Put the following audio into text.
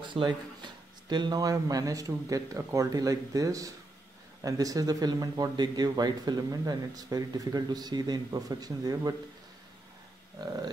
Like till now I have managed to get a quality like this, and this is the filament what they give, white filament, and it's very difficult to see the imperfections here, but